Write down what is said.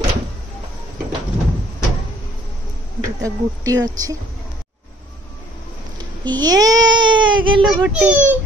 ତା ଗୁଟି ଅଛି। ଇଏ ଗେଲୁ ଗୁଟି।